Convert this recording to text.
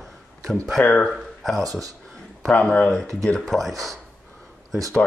Compare houses primarily to get a price. They start.